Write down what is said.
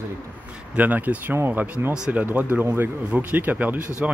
électeurs. Dernière question, rapidement, c'est la droite de Laurent Wauquiez qui a perdu ce soir.